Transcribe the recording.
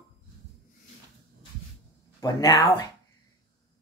But now,